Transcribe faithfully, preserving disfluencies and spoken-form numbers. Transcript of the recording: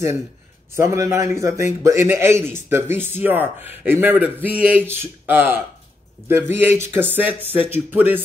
and some of the nineties, I think, but in the eighties, the V C R. And remember the V H, uh, the V H cassettes that you put in.